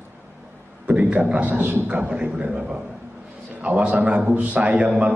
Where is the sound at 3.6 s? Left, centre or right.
Right.